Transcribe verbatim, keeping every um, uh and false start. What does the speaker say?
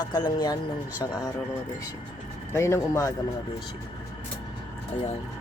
Lang yan nung isang araw, mga besi ko. Kaninang umaga, mga besi ko. Ayan.